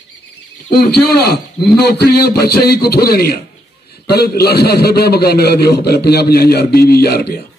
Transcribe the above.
हून केह् होना? नौकरियां बच्चें गी कुत्थों देनियां? पैह्ले लक्ख लक्ख रपेआ मकानै दा देओ, पैह्ले 50-50 ज्हार, 20-20 ज्हार रपेआ।